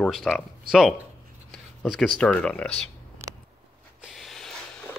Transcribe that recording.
Doorstop. So let's get started on this.